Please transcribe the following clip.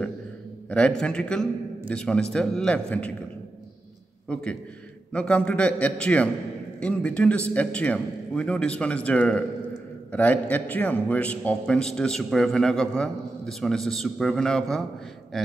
Right ventricle, this one is the left ventricle. Okay, now come to the atrium. In between this atrium, we know this one is the right atrium, which opens the superior vena cava. This one is the superior vena cava, and